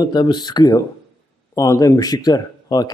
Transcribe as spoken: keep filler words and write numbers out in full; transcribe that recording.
Tabi sıkıyor. O anda müşrikler hakim.